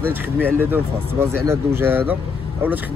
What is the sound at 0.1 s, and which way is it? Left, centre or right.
Speech, centre.